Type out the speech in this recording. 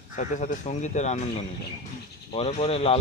সাথে সাথে সঙ্গীতের আনন্দ নিতেন। পরে পরে লাল।